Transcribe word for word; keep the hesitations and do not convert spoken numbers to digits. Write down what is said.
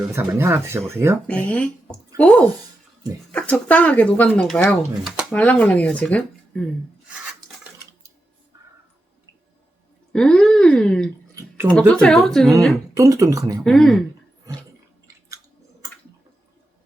잠깐만요. 하나 드셔보세요. 네. 오! 네. 딱 적당하게 녹았나 봐요. 네. 말랑말랑해요, 지금. 음. 음. 어떠세요, 진우님? 음, 쫀득쫀득하네요. 음.